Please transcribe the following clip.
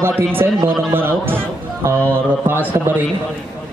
Team से 9 number out और 5 number in.